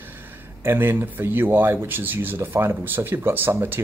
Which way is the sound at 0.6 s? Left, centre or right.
Right.